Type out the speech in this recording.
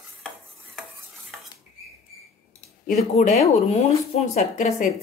இது கூட ஒரு 3 ஸ்பூன் சர்க்கரை சேர்த்து.